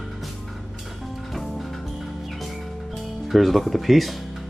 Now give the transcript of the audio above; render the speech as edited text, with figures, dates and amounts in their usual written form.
Here's a look at the piece.